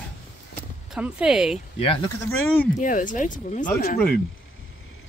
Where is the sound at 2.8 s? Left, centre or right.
Left.